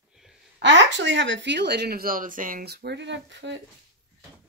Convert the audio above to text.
I actually have a few Legend of Zelda things. Where did I put...